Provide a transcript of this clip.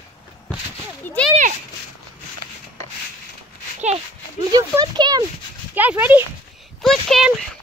You did it! Okay, I'm gonna do flip cam. You guys ready? Flip cam.